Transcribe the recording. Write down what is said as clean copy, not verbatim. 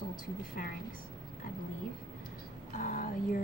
To the pharynx, I believe. Your